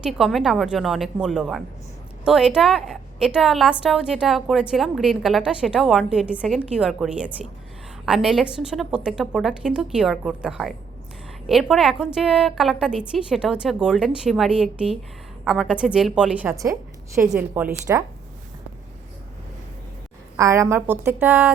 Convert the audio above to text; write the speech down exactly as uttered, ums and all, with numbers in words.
একটি কমেন্ট আমার জন্য অনেক মূল্যবান। তো এটা এটা লাস্টটাও যেটা করেছিলাম গ্রিন কালারটা, সেটা one twenty second কিউআর করিয়েছি। আর নেল এক্সটেনশনে প্রত্যেকটা প্রোডাক্ট কিন্তু কিউআর করতে হয়। এরপরে এখন যে কালারটা দিচ্ছি সেটা হচ্ছে গোল্ডেন শিমারি একটি আমার কাছে জেল পলিশ আছে, সেই জেল পলিশটা। আর আমার প্রত্যেকটা।